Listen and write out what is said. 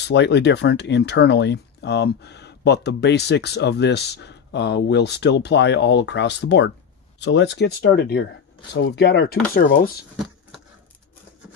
Slightly different internally, but the basics of this will still apply all across the board. So let's get started here. So we've got our two servos.